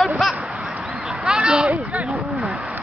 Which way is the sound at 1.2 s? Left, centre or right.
Centre.